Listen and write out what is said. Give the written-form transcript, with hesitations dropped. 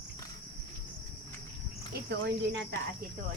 Ito, hindi nataas ito.